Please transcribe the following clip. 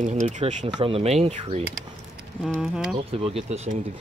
Nutrition from the main tree. Hopefully we'll get this thing to